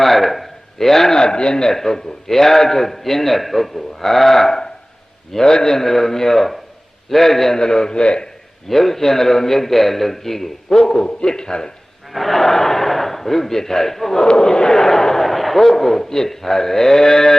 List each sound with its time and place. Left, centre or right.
0.0 s a sound: centre
1.1 s speech: left
1.6 s a man's voice: centre
7.5 s a man's voice: left
8.6 s a man's voice: centre; by 11.7 s left
12.1 s a man's voice: centre
14.3 s speech: left
14.8 s a man's voice: centre